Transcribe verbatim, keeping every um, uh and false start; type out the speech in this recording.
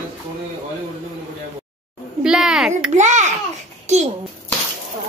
Black. Black. King.